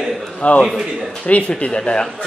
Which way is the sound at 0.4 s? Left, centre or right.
Left.